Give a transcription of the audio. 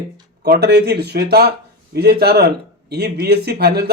Quarter येथील श्वेता विजय चारण ही BSc फायनलचा.